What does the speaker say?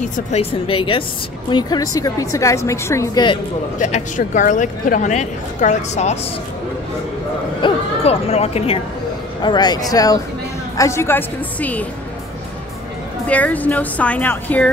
Pizza place in Vegas. When you come to Secret Pizza, guys, make sure you get the extra garlic put on it, garlic sauce. Oh, cool. I'm gonna walk in here. All right, so as you guys can see, there's no sign out here.